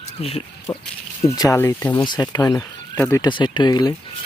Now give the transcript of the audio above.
জালি তেমন সেট হয় না, একটা দুইটা সেট হয়ে গেলে।